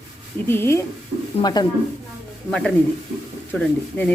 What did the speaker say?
ఇది మటన్ ఇది చూడండి. నేను.